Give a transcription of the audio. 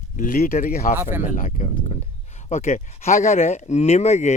ಲೀಟರಿಗೆ half ml ಹಾಕಿ ಹೊಡ್ಕೊಂಡು. Okay, ಹಾಗಾದರೆ ನಿಮಗೆ.